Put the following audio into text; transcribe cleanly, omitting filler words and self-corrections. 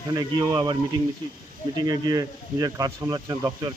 এখানে গিয়েও আবার মিটিংয়ে গিয়ে নিজের কাজ সামলাচ্ছেন দপ্তর।